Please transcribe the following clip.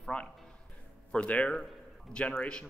Front. For their generation,